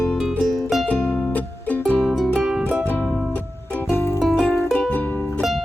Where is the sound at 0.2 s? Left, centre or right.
Centre.